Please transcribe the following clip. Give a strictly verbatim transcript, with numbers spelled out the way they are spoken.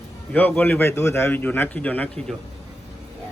જો ગોલીભાઈ, દૂધ આવી ગયું, નાખી દો, નાખી દો.